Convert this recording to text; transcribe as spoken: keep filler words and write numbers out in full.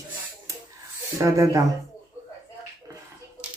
Да-да-да.